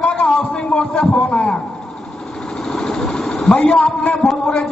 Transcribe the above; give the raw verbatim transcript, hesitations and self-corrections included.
का housing board से phone आया, भैया आपने बहुत बुरे।